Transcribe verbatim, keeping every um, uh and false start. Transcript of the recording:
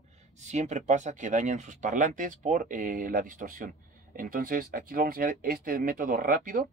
Siempre pasa que dañan sus parlantes por eh, la distorsión. Entonces aquí les vamos a enseñar este método rápido.